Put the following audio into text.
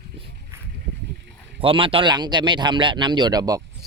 พอมาตอนหลังแกไม่ทำแล้วน้ำหยดอะบอก